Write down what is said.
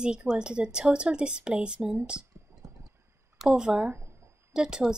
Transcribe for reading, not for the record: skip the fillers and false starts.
Equal to the total displacement over the total.